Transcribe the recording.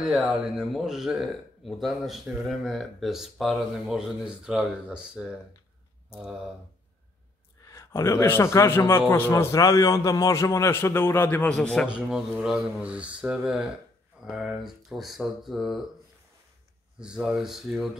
Ali ne može u današnje vreme bez para ne može ni zdravlje da se... Ali obično kažemo, ako smo zdravi, onda možemo nešto da uradimo za sebe. Možemo da uradimo za sebe, to sad zavisi od